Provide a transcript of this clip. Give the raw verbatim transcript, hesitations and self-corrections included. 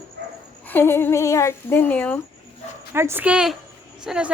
May heart din eh, oh. Heartski! Sana.